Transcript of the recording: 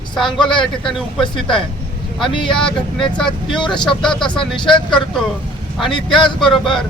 सांगोला या ठिकाणी उपस्थित आहे. आम्ही या घटनेचा तीव्र शब्दात असा निषेध करतो आणि त्याचबरोबर.